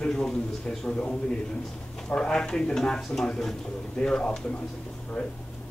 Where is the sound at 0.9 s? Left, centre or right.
Centre.